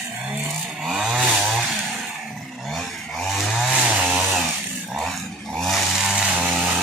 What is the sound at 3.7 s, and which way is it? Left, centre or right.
Chainsaw, centre.